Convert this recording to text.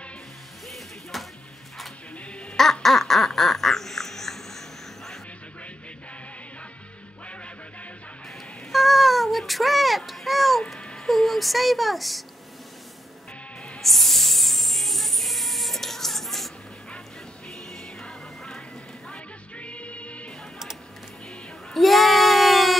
Ah, ah, ah, ah, ah. Ah, we're trapped! Help! Who will save us? Yay!